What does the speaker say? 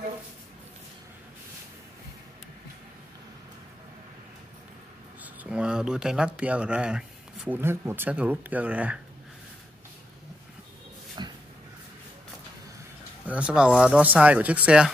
Dùng đuôi tay lắc Tiagra, full hết một set group Tiagra. Nó sẽ vào đo size của chiếc xe.